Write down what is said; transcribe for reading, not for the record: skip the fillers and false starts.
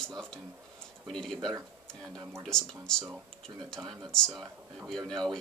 Left, and we need to get better and more disciplined. So during that time, that's we have now. We